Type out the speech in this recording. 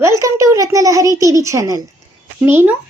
Welcome to Ratnalahari TV channel. నేను